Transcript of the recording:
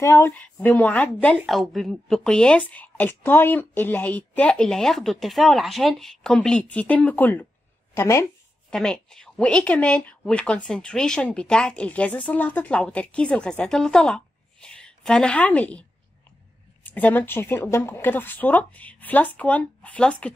التفاعل بمعدل أو بقياس ال time اللي هياخده التفاعل عشان complete يتم كله. تمام. وإيه كمان؟ وال concentration بتاعه ال gases اللي هتطلع وتركيز الغازات اللي طالعه. فأنا هعمل إيه؟ زي ما أنتم شايفين قدامكم كده في الصورة، flask 1 و flask.